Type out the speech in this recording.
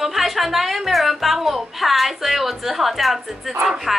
我拍穿搭，因为没有人帮我拍，所以我只好这样子自己拍。